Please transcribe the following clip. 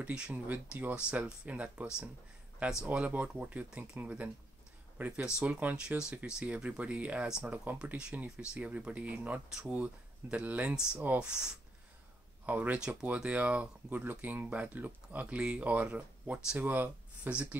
Competition with yourself in that person. That's all about what you're thinking within. But if you're soul conscious, if you see everybody as not a competition, if you see everybody not through the lens of how rich or poor they are, good looking, bad look, ugly, or whatsoever physically.